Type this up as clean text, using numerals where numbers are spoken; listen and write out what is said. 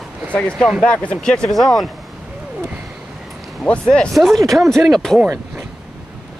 Looks like he's coming back with some kicks of his own. What's this? Sounds like you're commentating a porn.